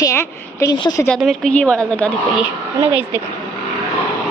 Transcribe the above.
हैं, लेकिन सबसे ज़्यादा मेरे को ये वाला लगा, देखो ये है ना गाइस, देखो।